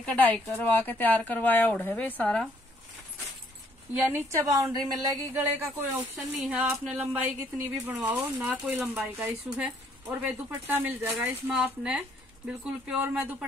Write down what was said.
कढ़ाई करवा के तैयार करवाया उड़ है वे सारा। या नीचे बाउंड्री मिलेगी, गले का कोई ऑप्शन नहीं है, आपने लंबाई कितनी भी बनवाओ ना कोई लंबाई का इशू है। और वे दुपट्टा मिल जाएगा इसमें आपने बिल्कुल प्योर में दुपट्टा।